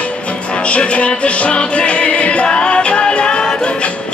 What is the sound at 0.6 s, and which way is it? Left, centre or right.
Music, left.